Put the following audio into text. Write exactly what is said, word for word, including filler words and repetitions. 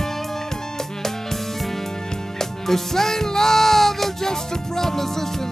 They say love is just a proposition.